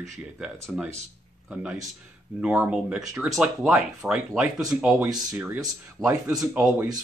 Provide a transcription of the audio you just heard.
Appreciate that. It's a nice normal mixture. It's like life, right? Life isn't always serious. Life isn't always